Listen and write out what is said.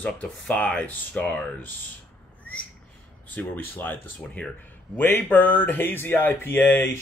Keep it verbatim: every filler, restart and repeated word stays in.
Up to five stars. See where we slide this one here. Waybird Hazy I P A.